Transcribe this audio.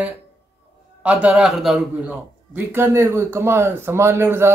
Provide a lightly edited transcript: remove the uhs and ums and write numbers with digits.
आधा राख दारू पीणो। बीकानेर कोई कमा सामान लेवण जा।